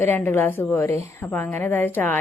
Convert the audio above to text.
2 glass പോരെ. അപ്പോൾ അങ്ങനെ ഇതാ ചായ.